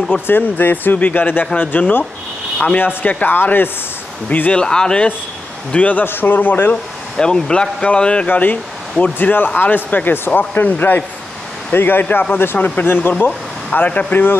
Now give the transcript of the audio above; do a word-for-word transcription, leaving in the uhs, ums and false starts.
করছেন যে এসইউভি গাড়ি দেখানোর জন্য। আমি আজকে একটা আর এস ভিজেল আর এস দুই হাজার ষোলোর মডেল এবং ব্ল্যাক কালারের গাড়ি, original R S package, octane drive, এই গাড়িটা আপনাদের সামনে প্রেজেন্ট করব। আর একটা প্রিমিয়াম।